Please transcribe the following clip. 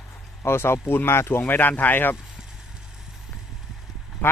เอาเสาปูนมาถ่วงไว้ด้านท้ายครับ